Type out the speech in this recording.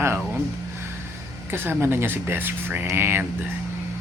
Kasama na niya si best friend.